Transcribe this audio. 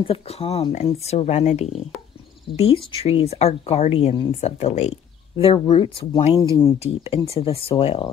Of calm and serenity. These trees are guardians of the lake, their roots winding deep into the soil.